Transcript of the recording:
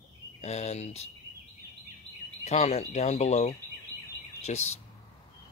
And comment down below. Just